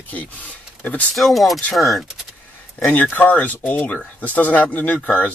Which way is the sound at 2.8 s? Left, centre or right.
Left.